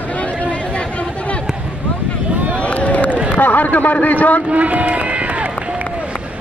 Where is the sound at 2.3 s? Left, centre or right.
Right.